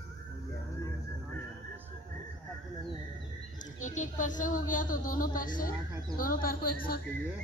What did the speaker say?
एक एक पैर से हो गया तो दोनों पैर से, दोनों पैर को एक साथ।